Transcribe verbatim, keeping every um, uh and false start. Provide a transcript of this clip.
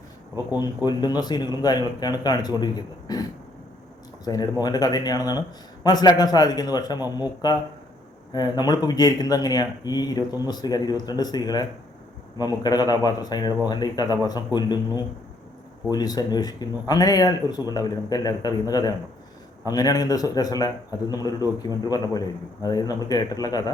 അപ്പോൾ കൊല്ലുന്ന സീനുകളും കാര്യങ്ങളൊക്കെയാണ് കാണിച്ചുകൊണ്ടിരിക്കുന്നത്. സൈനൈഡ് മോഹന്റെ കഥ തന്നെയാണെന്നാണ് മനസ്സിലാക്കാൻ സാധിക്കുന്നത്. പക്ഷേ മമ്മൂക്ക, നമ്മളിപ്പോൾ വിചാരിക്കുന്നത് അങ്ങനെയാണ്, ഈ ഇരുപത്തൊന്ന് സ്ത്രീകൾ ഇരുപത്തിരണ്ട് സ്ത്രീകളെ മമ്മൂക്കയുടെ കഥാപാത്രം സൈനൈഡ് മോഹന്റെ ഈ കഥാപാത്രം കൊല്ലുന്നു, പോലീസ് അന്വേഷിക്കുന്നു, അങ്ങനെയാൽ ഒരു സുഖം ഉണ്ടാവില്ല. നമുക്ക് എല്ലാവർക്കും അറിയുന്ന കഥയാണല്ലോ. അങ്ങനെയാണെങ്കിൽ എന്താ രസമുള്ള, അത് നമ്മളൊരു ഡോക്യുമെന്ററി പറഞ്ഞ പോലെ ആയിരിക്കും. അതായത് നമ്മൾ കേട്ടിട്ടുള്ള കഥ.